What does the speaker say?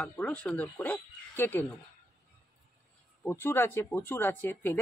শাকগুলো সুন্দর করে কেটে নেব। প্রচুর আছে, প্রচুর আছে, ফেলে।